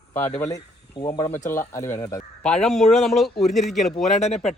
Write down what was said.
അപ്പൊ അടിപൊളി പൂവമ്പഴം വെച്ചുള്ള അലുവയാണ് കേട്ടോ. പഴം മുഴുവൻ നമ്മൾ ഉരിഞ്ഞിരിക്കുകയാണ്. പോരാണ്ട് തന്നെ.